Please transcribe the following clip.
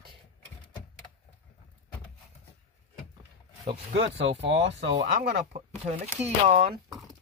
Looks good so far. So I'm gonna turn the key on.